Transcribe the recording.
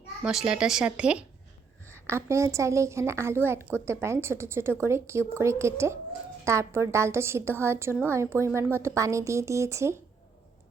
মশলাটার সাথে। আপনারা চাইলে এখানে আলু অ্যাড করতে পারেন, ছোট ছোট করে কিউব করে কেটে। তারপর ডালটা সিদ্ধ হওয়ার জন্য আমি পরিমাণ মতো পানি দিয়ে দিয়েছি।